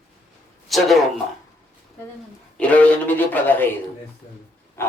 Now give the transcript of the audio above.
చదువమ్మా. 28:15.